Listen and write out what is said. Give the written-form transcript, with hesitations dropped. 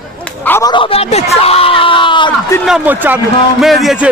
আবারও ব্যাটে 4, 3 নম্বর 4 মেরে দিয়েছে।